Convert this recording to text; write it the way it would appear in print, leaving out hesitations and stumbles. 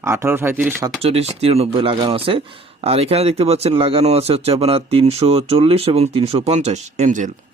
18 37 47 93 লাগানো আছে। আর এখানে দেখতে পাচ্ছেন লাগানো আছে হচ্ছে আপনার 340 এবং 350 এমজেল।